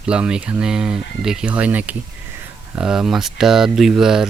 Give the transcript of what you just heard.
এখানে দেখি হয় নাকি। মাছটা দুইবার।